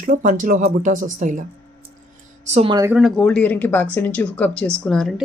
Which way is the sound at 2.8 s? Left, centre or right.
Centre.